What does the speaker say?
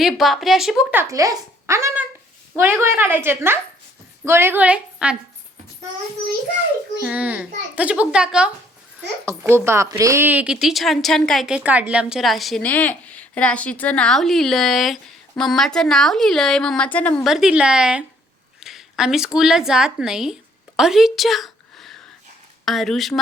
हे बापरे, अशी बुक टाकलेस. आण आण आण. गोळे गोळे काढायचे आहेत ना? गोळे गोळे आण. तुझी बुक दाखव. अगो बापरे, किती छान छान काय काय काढलं आमच्या राशीने. राशीचं नाव लिहिलंय, मम्माचं नाव लिहिलंय, मम्माचा नंबर दिलाय. आम्ही स्कूलला जात नाही. अरे च्या आरुष.